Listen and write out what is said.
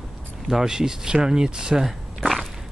Další střelnice.